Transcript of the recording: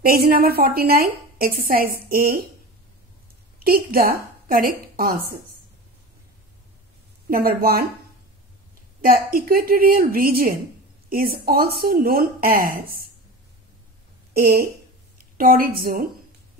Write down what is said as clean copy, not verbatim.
Page number 49, exercise A. Tick the correct answers. Number 1. The equatorial region is also known as A. Torrid zone.